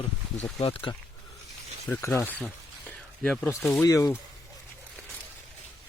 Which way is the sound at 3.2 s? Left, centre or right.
Centre.